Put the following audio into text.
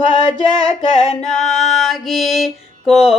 ಭಜಕನಾಗಿ.